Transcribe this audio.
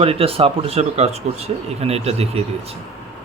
এটা সাপোর্ট হিসেবে কাজ করছে, এখানে এটা দেখিয়ে দিয়েছে।